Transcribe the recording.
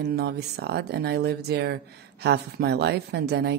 In Novi Sad, and I lived there half of my life, and then I